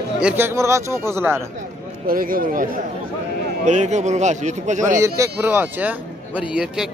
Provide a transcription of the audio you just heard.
Erkak urg'ochimi qo'zilari? Bir erkak, bir urg'och. Bir erkak, bir urg'och. YouTube'ga Bir erkak, bir urg'och, a? Bir erkak.